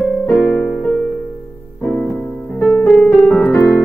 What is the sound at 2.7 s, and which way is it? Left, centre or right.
Music, left.